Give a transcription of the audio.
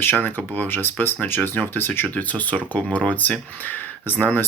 Священика було вже списано через нього в 1940 році. Знана.